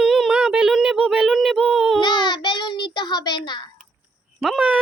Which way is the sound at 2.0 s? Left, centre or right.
Left.